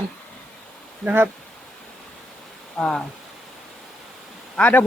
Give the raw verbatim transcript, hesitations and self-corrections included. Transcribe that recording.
นะครับ อ่า อ่าเดี๋ยว